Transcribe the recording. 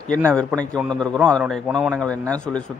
என்ன விற்பனைக்கு கொண்டு வந்திருக்கிறோம், அதனுடைய குணவனங்கள் என்ன, சொல்லி.